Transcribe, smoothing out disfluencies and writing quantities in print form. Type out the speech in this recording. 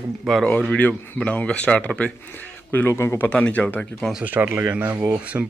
बार और वीडियो बनाऊंगा स्टार्टर पे। कुछ लोगों को पता नहीं चलता कि कौन सा स्टार्टर लगाना है, वो सिंपल।